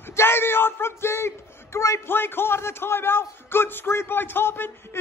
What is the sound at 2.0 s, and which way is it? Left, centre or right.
A man's voice, left.